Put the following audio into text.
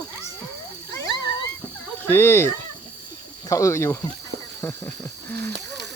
ขี้เขาอึอยู่